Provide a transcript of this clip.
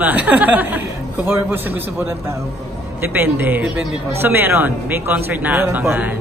Conforme po sa gusto po ng tao po. Depende. Depende po. So meron, may concert na Meron po. abangan.